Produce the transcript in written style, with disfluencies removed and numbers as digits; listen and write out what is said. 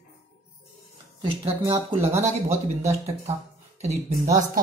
तो इस ट्रक में आपको लगा ना कि बहुत ही बिंदास ट्रक था, तो यदि बिंदास था।